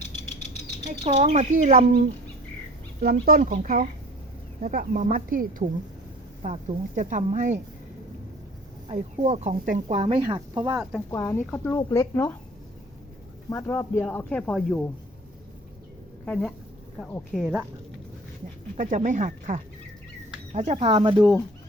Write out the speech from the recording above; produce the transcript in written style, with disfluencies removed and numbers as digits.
ให้คล้องมาที่ ลำต้นของเขา แล้วก็มามัดที่ถุง ปากถุงจะทำให้ ไอ้ขั้วของแตงกวาไม่หัก เพราะว่าแตงกวานี่เขาลูกเล็กเนาะ มัดรอบเดียวเอาแค่พออยู่ แค่นี้ก็โอเคละ เนี่ยมันก็จะไม่หักค่ะ เราจะพามาดู